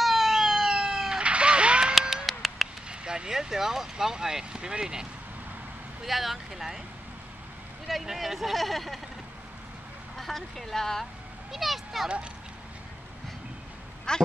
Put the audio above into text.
Daniel, te vamos a ver, primero Inés. Cuidado, Ángela, ¿eh? Mira, Inés. Ángela. Mira esto. Ahora.